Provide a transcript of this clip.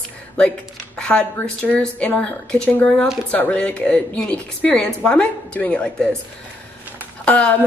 like had roosters in our kitchen growing up. It's not really like a unique experience. Why am I doing it like this?